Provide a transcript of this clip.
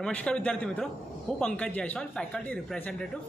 નમસ્કાર વિદ્યાર્થી મિત્રો, હું પંકજ જયસ્વાલ, ફેકલ્ટી રિપ્રેઝેન્ટેટિવ.